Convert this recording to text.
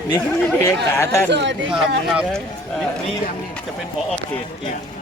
นี่เลขาท่าน ครับครับ นี่จะเป็นผอเขตอีก